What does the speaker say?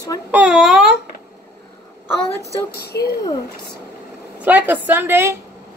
One. Aww. Oh, that's so cute. It's like a sundae.